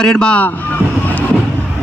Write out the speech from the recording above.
રેડમાં.